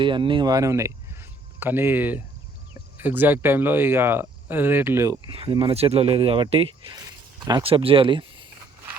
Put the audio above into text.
అన్నీ బాగానే ఉన్నాయి. కానీ ఎగ్జాక్ట్ టైంలో ఇక రేట్లు లేవు. అది మన చేతిలో లేదు కాబట్టి యాక్సెప్ట్ చేయాలి.